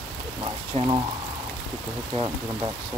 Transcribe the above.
Nice channel. Let's get the hook out and get them back set.